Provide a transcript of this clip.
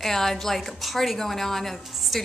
And like a party going on at Studio.